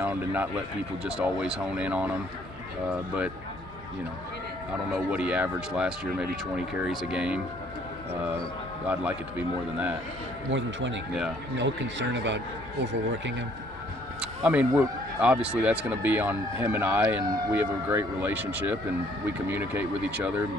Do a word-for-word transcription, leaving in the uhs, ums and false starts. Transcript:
And not let people just always hone in on him. Uh, but, you know, I don't know what he averaged last year, maybe twenty carries a game. Uh, I'd like it to be more than that. More than twenty? Yeah. No concern about overworking him? I mean, we're, obviously that's gonna be on him and I, and we have a great relationship and we communicate with each other.